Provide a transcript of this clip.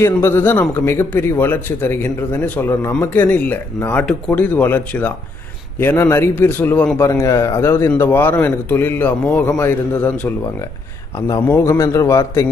என்பது தான் நமக்கு மிகப்பெரிய வளர்ச்சி தருகின்றதுன்னு சொல்கிறோம். நமக்கேன்னு இல்லை, நாட்டுக்கு கூட இது வளர்ச்சி தான். ஏன்னா நிறைய பேர் சொல்லுவாங்க பாருங்கள், அதாவது இந்த வாரம் எனக்கு தொழில் அமோகமாக இருந்ததான்னு சொல்லுவாங்க. அந்த அமோகம் என்ற வார்த்தை.